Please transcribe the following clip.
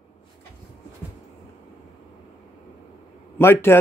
My